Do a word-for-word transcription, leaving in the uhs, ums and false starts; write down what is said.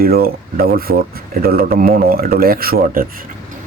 Zero double four, এটা হলো একটা মনো, এটা হলো একশো ওয়াটের।